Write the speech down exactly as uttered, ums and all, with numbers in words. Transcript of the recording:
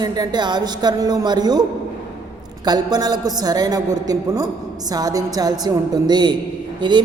ఏంటంటే ఆవిష్కరణలు మరియు కల్పనలకు సరైన గుర్తింపును సాధించాల్సి ఉంటుంది. ఇది.